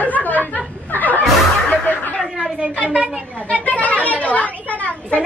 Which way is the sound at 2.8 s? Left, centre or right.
Right.